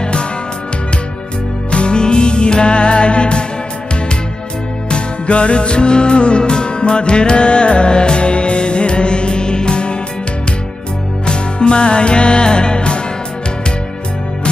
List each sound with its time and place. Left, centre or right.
0.0 s music: left
1.7 s music: left
4.8 s music: left
11.2 s music: left